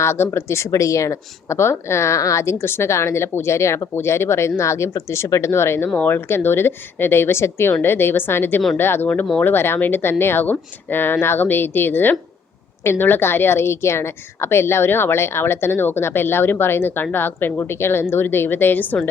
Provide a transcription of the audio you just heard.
നാഗം പ്രത്യക്ഷപ്പെടുകയാണ്. അപ്പോൾ ആദ്യം കൃഷ്ണ കാണുന്നില്ല, പൂജാരിയാണ്. അപ്പോൾ പൂജാരി പറയുന്നു നാഗം പ്രത്യക്ഷപ്പെട്ടെന്ന് പറയുന്നു. മോൾക്ക് എന്തോ ഒരു ദൈവശക്തിയുണ്ട്, ദൈവസാന്നിധ്യമുണ്ട്, അതുകൊണ്ട് മോള് വരാൻ വേണ്ടി തന്നെയാകും നാഗം വെയിറ്റ് ചെയ്തത് എന്നുള്ള കാര്യം അറിയിക്കുകയാണ്. അപ്പോൾ എല്ലാവരും അവളെ തന്നെ നോക്കുന്നു. അപ്പോൾ എല്ലാവരും പറയുന്നു, കണ്ടോ ആ പെൺകുട്ടിക്ക് എന്തോ ഒരു ദൈവ തേജസ്സുണ്ട്.